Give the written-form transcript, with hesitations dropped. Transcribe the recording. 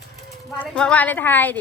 วาเลนไทน์ดิ